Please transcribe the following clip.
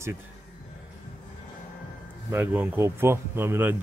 Picit meg van kopva, ami nagy.